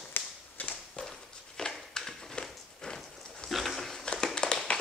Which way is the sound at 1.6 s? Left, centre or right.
Centre.